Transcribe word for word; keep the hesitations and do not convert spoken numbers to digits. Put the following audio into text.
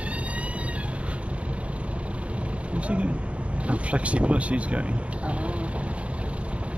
Where's he going? Oh, Flexi Plus he's going. Oh.